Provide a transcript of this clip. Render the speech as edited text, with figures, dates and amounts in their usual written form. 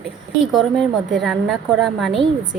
এই গরমের মধ্যে রান্না করা মানেই যে।